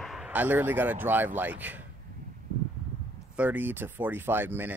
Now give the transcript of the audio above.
I literally got to drive like 30 to 45 minutes.